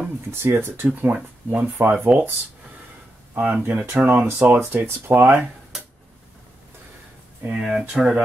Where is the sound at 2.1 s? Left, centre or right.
Centre.